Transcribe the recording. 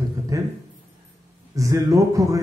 וקטן. זה לא קורה.